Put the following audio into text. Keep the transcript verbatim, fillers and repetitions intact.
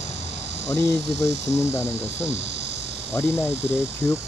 어린이집을 짓는다는 것은 어린아이들의 교육.